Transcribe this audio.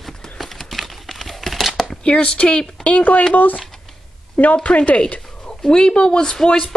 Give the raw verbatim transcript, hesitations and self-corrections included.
Here's tape, ink labels, no print date. Weeble was voiced by